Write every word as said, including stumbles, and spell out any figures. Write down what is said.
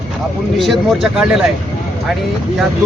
आपण निषेध मोर्चा काढलेला आहे आणि या.